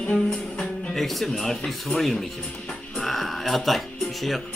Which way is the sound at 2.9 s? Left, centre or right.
Centre.